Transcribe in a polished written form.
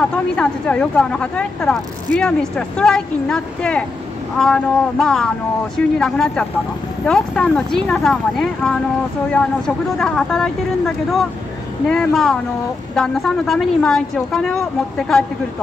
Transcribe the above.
トミーさんとしてはよく働いてたら union ストライキになって、まあ、収入なくなっちゃったと。で、奥さんのジーナさんはね、そういう食堂で働いてるんだけど、ね、まあ、旦那さんのために毎日お金を持って帰ってくると。